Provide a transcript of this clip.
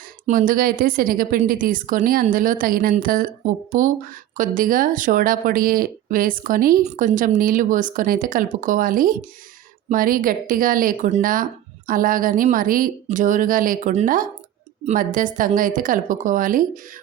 ముందుగా అయితే శనగపిండి తీసుకొని అందులో తగినంత ఉప్పు, కొద్దిగా సోడా పొడి వేసుకొని కొంచెం నీళ్లు పోసుకొని అయితే కలుపుకోవాలి. మరీ గట్టిగా లేకుండా అలాగని మరీ జోరుగా లేకుండా మధ్యస్థంగా అయితే కలుపుకోవాలి.